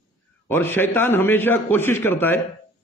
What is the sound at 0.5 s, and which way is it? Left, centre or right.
A man's voice, centre.